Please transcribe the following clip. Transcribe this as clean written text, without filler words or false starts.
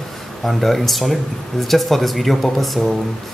and install it. It's just for this video purpose, so